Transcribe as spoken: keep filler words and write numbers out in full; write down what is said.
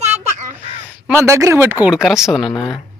మా దగ్గరికి పెట్టుకోకూడదు, కరుస్తుంది నాన్న.